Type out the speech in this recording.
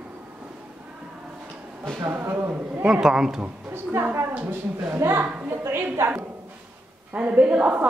وين طعمته؟ مش لا، الطعيم تاع أنا بين الأصابع.